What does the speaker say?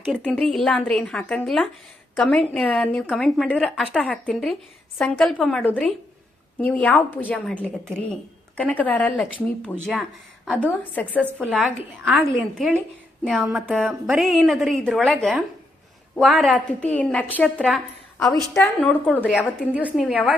ಹಾಕಿರ್ತೀನಿ ರೀ, ಇಲ್ಲ ಅಂದ್ರೆ ಏನು ಹಾಕಂಗಿಲ್ಲ. ನೀವು ಕಮೆಂಟ್ ಮಾಡಿದ್ರೆ ಅಷ್ಟ ಹಾಕ್ತೀನಿ ರೀ. ಸಂಕಲ್ಪ ಮಾಡೋದ್ರಿ, ನೀವು ಯಾವ ಪೂಜೆ ಮಾಡ್ಲಿಕತ್ತೀರಿ? ಕನಕಧಾರ ಲಕ್ಷ್ಮೀ ಪೂಜಾ, ಅದು ಸಕ್ಸಸ್ಫುಲ್ ಆಗಲಿ ಅಂಥೇಳಿ. ಮತ್ತು ಬರೀ ಏನದ್ರಿ, ಇದ್ರೊಳಗೆ ವಾರ, ತಿಥಿ, ನಕ್ಷತ್ರ ಅವಿಷ್ಟ ನೋಡ್ಕೊಳ್ಳೋದ್ರಿ. ಅವತ್ತಿನ ದಿವ್ಸ ನೀವು ಯಾವಾಗ.